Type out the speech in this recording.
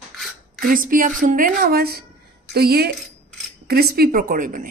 Crispy आप सुन रहे हैं ना आवाज़, तो ये क्रिस्पी पकौड़े बने।